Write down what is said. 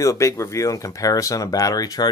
Do a big review and comparison of battery chargers.